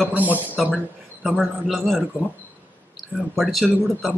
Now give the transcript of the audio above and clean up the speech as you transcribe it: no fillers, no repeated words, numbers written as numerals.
அப்புறம் மொத்த தமிழ்நாட்டில் தான் இருக்கும். படித்தது கூட தமிழ்.